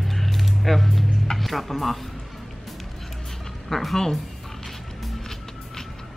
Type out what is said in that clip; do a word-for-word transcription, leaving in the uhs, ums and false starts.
Oh, drop them off at home.